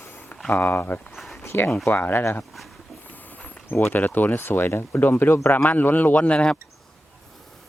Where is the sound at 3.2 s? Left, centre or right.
Left.